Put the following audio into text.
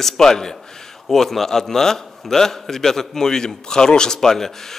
Спальни. Вот она одна, да, ребята, как мы видим, хорошая спальня.